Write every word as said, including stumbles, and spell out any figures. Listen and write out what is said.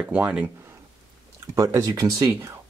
Winding. But as you can see,